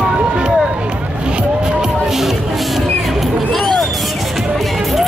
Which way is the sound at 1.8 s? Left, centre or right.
Centre.